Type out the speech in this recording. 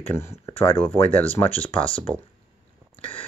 Can try to avoid that as much as possible.